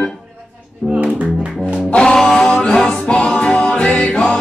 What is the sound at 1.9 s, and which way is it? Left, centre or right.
Music, centre.